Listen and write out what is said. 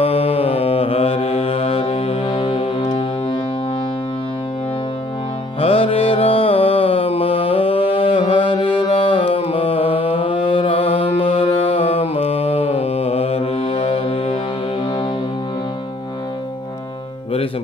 Hare Hare, Hare Rama, Hare Rama, Rama Rama, Hare Hare. Very simple.